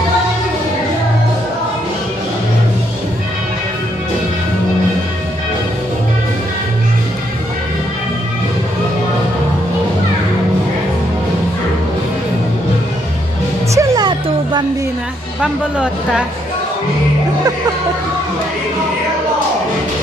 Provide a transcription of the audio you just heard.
Ce l'ha tu, bambina, bambolotta?